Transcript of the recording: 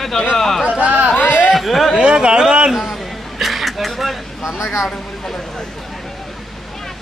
Garden. चाललाय garden मध्ये चाललाय.